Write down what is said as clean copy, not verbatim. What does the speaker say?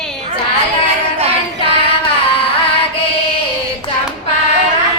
ઝાલર ઘંટા વાગે, ચંપા.